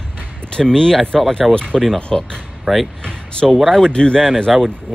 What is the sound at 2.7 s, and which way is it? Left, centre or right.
Speech, right.